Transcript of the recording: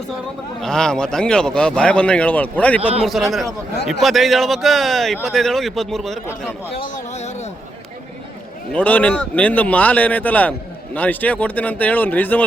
ಹಾಂ, ಮತ್ತೆ ಹಂಗೆ ಹೇಳ್ಬೇಕು, ಬಾಯ್ ಬಂದಂಗೆ ಹೇಳ್ಬಾರ್ದು. ಕೊಡೋದು 23,000 ಅಂದ್ರೆ 25 ಹೇಳ್ಬೇಕು, 25 ಹೇಳ್ಬೇಕು, 23 ಬಂದ್ರೆ ಕೊಡ್ತೀನಿ ನೋಡು. ನಿಂದು ಮಾಲ್ ಏನೈತಲ್ಲ, ನಾನು ಇಷ್ಟೇ ಕೊಡ್ತೀನಿ ಅಂತ ಹೇಳು, ಒಂದು ರೀಸನಬಲ್.